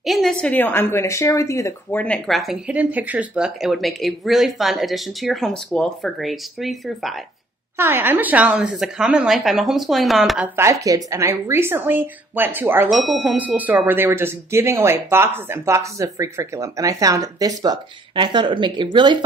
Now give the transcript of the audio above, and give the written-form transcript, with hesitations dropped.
In this video, I'm going to share with you the Coordinate Graphing Hidden Pictures book. It would make a really fun addition to your homeschool for grades 3 through 5. Hi, I'm Michelle, and this is A Common Life. I'm a homeschooling mom of 5 kids, and I recently went to our local homeschool store where they were just giving away boxes and boxes of free curriculum, and I found this book, and I thought it would make a really